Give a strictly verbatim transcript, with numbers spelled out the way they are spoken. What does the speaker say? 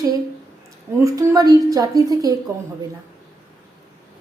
অনুষ্ঠান বাড়ির চাটনি থেকে কম হবে না।